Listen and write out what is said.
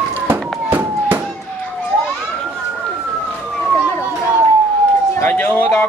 Đội trưởng hô to.